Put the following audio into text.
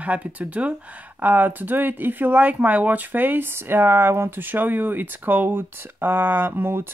Happy to do it. If you like my watch face, I want to show you. It's called Mood.